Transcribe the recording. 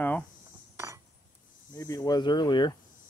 Now, maybe it was earlier.